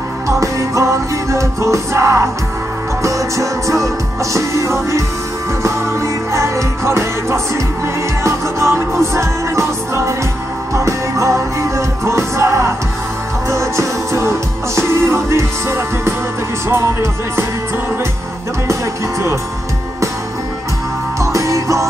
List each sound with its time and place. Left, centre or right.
0.3 s music: right
21.2 s music: right